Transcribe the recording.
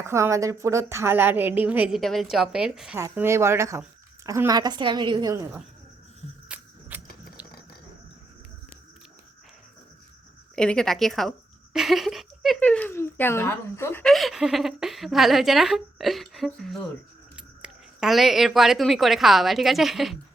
দেখো আমাদের পুরো থালা রেডি ভেজিটেবল চপের। হ্যাঁ, তুমি এই বড়টা খাও। এখন মার কাছ থেকে আমি রিভিউ নেব। এদিকে তাকিয়ে খাও, কেমন? দারুণ তো। ভালো হয়েছে না? সুন্দর। তাহলে এরপরে তুমি করে খাওয়াবা, ঠিক আছে?